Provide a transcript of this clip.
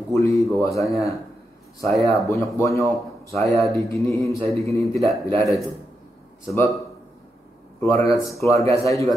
Dipukuli, bahwasanya saya bonyok-bonyok, saya diginiin, saya diginiin, tidak ada itu. Sebab keluarga saya juga.